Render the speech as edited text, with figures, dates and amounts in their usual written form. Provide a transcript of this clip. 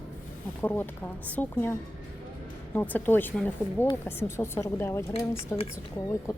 Коротка сукня. Ну, це точно не футболка, 749 гривень, 100% котон.